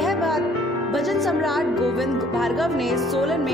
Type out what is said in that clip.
यह बात भजन सम्राट गोविंद भार्गव ने सोलन में।